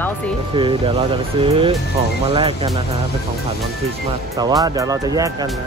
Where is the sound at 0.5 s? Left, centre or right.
Centre.